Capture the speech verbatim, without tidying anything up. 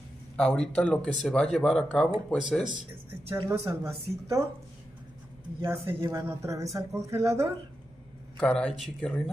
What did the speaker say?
Ahorita lo que se va a llevar a cabo pues es, es echarlos al vasito y ya se llevan otra vez al congelador. Caray, chiquirrina.